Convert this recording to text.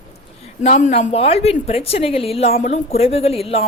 நாம் நம் வாழ்வின் பிரச்சனைகள் இல்லாமலும் குறைவுகள் இல்லாமலும்.